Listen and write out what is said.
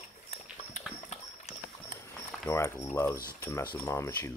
Norak loves to mess with mom, and she